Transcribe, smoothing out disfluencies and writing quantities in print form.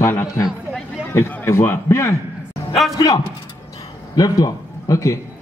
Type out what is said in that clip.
Pas la crainte. Il faut voir. Bien. Lève-toi. Ok.